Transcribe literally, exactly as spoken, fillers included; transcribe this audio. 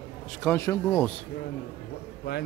Ist ganz schön groß. Schön.